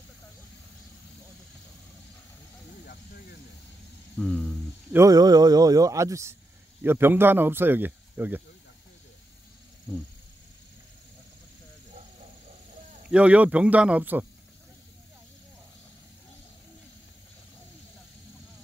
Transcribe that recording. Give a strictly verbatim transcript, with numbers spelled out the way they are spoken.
음, 요, 요, 요, 요, 요, 아저씨. 요 병도 하나 없어, 여기. 여기. 음. 요, 요 병도 하나 없어.